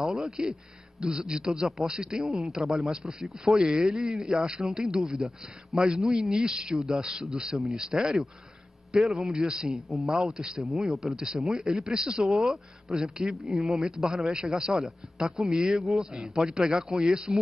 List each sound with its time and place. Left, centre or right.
0.0 s a man's voice: centre
10.6 s a man's voice: centre